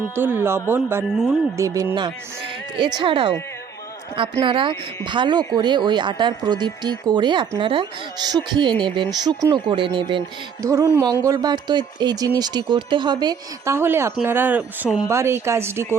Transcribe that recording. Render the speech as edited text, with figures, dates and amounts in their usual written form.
কিন্তু লবণ বা নুন দেবেন না। এছাড়াও আপনারা ভালো করে ওই আটার প্রদীপটি করে আপনারা শুকিয়ে নেবেন, শুকনো করে নেবেন। ধরুন মঙ্গলবার তো এই জিনিসটি করতে হবে, তাহলে আপনারা সোমবার এই কাজটি।